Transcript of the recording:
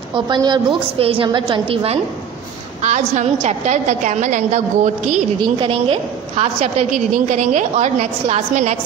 Open your books, page number 21। आज हम chapter the camel and the goat की reading करेंगे, हाफ chapter की रीडिंग करेंगे और नेक्स्ट क्लास में नेक्स्ट।